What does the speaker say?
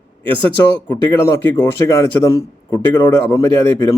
SHO കുട്ടികളെ നോക്കി ഗോഷ്ഠി കാണിച്ചതും കുട്ടികളോട് അപമര്യാദയായി.